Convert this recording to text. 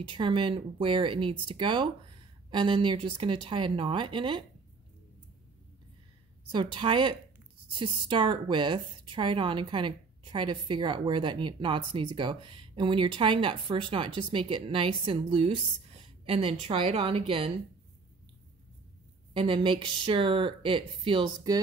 Determine where it needs to go, and then you're just going to tie a knot in it. So tie it to start with, try it on and kind of try to figure out where that knots needs to go. And when you're tying that first knot, just make it nice and loose, and then try it on again, and then make sure it feels good.